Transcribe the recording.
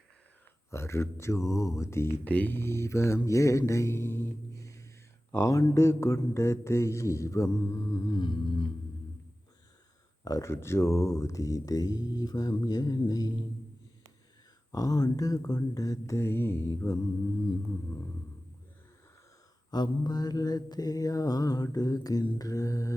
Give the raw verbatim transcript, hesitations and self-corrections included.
அருட்ஜோதி தெய்வம் என்னை ஆண்டு கொண்ட தெய்வம், அருட்ஜோதி தெய்வம் என்னை ஆண்டு கொண்ட தெய்வம், அம்பலத்தை ஆடுகின்ற.